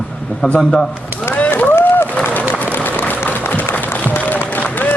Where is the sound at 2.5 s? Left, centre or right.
Left.